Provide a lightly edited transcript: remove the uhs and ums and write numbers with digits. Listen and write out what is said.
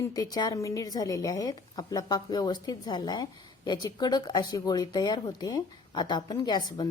3 ते 4 मिनिट झालेले आहेत. आपला पाक व्यवस्थित झालाय. याची कडक अशी गोळी तयार होते. आता आपण गॅस बंद.